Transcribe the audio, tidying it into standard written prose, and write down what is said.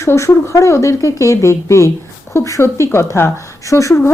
শ্বশুর ঘরে ওদেরকে কে দেখবে? খুব সত্যি কথা, শ্বশুর।